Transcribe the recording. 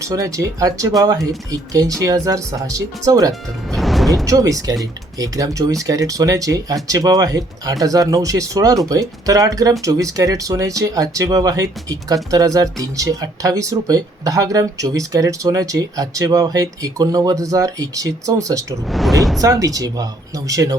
सोन्याचे आजचे भाव आहेत 81,674 रुपये. पुढे 24 कॅरेट. 1 ग्रॅम 24 कॅरेट सोन्याचे आजचे भाव आहेत 8,916 रुपये, तर 8 ग्रॅम 24 कॅरेट सोन्याचे आजचे भाव आहेत 71,328 रुपये. 10 ग्रॅम 24 कॅरेट सोन्याचे आजचे भाव आहेत 89,164 रुपये. पुढे चांदीचे भाव 909.